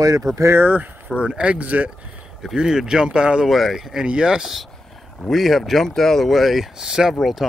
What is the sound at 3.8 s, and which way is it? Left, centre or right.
Speech, centre.